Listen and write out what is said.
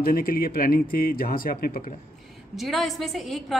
देने के लिए प्लानिंग थी जहां से आपने पकड़ा? जेड़ा इसमें से एक।